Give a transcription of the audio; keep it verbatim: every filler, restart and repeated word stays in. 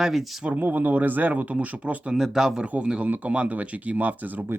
Навіть сформованого резерву, тому що просто не дав верховний головнокомандувач, який мав це зробити.